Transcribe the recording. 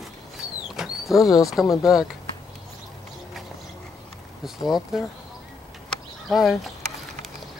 Zozo's coming back. You still up there? Hi.